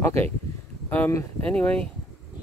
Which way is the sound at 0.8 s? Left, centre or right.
Left.